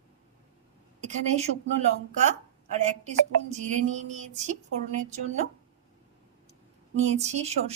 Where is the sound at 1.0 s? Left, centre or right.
Right.